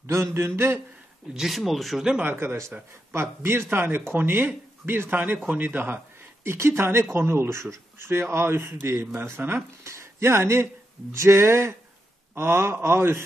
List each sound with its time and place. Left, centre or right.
0.0 s a man's voice: right
1.3 s speech: centre
2.2 s speech: right